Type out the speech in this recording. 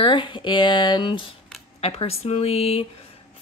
And I personally